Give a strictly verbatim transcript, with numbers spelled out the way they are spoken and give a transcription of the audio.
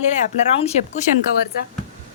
आहे आपला round shape cushion कवरचा.